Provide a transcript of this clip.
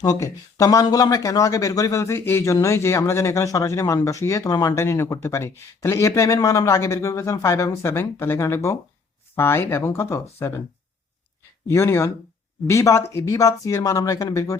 ওকে, তো মানগুলো আমরা কেন আগে বের করে ফেলছি? এই জন্যই যে আমরা যেন এখানে সরাসরি মান বসিয়ে তোমার মানটা নির্ণয় করতে পারি। তাহলে এ প্রাইমের মান আমরা আগে বের করে ফেলছিলাম 5 এবং 7, তাহলে এখানে লিখবো 5 এবং কত? 7। ইউনিয়ন বি বাদ সি এর মান আমরা এখানে বের।